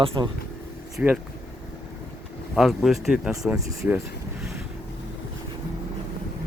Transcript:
Класно, цвет аж блистить на сонці свет.